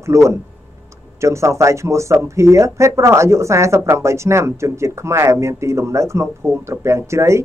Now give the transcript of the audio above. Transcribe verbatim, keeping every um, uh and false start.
ខ្លួន។ ជនសង្ស័យឈ្មោះសឹមភា ភេទប្រុស អាយុសែសិបប្រាំបីឆ្នាំ ជនជាតិខ្មែរ មានទីលំនៅក្នុងភូមិត្រពាំងជ្រៃ។